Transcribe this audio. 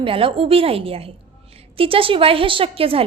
उभी राहिली आहे. तिच्याशिवाय हे शक्य झाले.